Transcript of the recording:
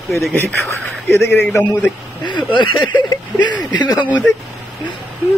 ये देखिए, ये देखिए, एकदम मुंह देख, अरे, इनका मुंह देख।